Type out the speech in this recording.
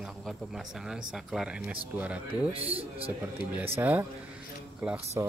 Melakukan pemasangan saklar NS200 seperti biasa, klakson.